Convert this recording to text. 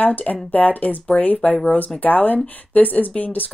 And that is Brave by Rose McGowan. This is being described